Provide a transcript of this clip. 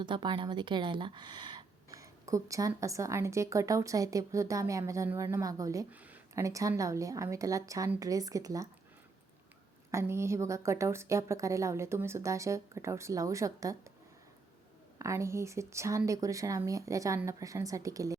होता पाण्यामध्ये खेळायला, खूप छान असं. आणि जे कटआउट्स आहेत ते सुद्धा आम्ही ॲमेझॉनवरनं मागवले आणि छान लावले. आम्ही त्याला छान ड्रेस घेतला आणि हे बघा, कटआउट्स या प्रकारे लावले. तुम्हीसुद्धा असे कटआउट्स लावू शकतात. आणि हे असे छान डेकोरेशन आम्ही त्याच्या अन्नप्राशनासाठी केले.